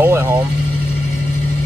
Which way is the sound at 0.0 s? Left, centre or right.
Centre.